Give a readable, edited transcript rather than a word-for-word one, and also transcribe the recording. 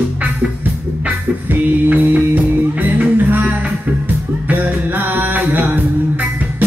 Feeling high, the lion.